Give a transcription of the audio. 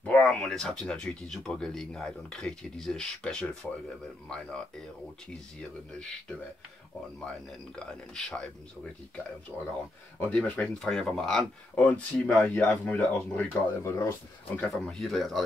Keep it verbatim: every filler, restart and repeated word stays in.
Boah, und jetzt habt ihr natürlich die super Gelegenheit und kriegt hier diese Special-Folge mit meiner erotisierenden Stimme und meinen geilen Scheiben so richtig geil ums Ohr gehauen. Und dementsprechend fange ich einfach mal an und ziehe mal hier einfach mal wieder aus dem Regal einfach raus und greife einfach mal hier gleich als